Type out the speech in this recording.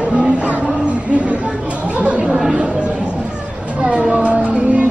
かわいい。